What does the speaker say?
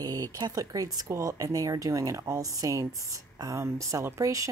A Catholic grade school, and they are doing an All Saints celebration.